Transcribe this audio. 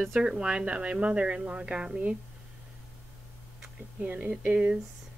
Dessert wine that my mother-in-law got me, and it is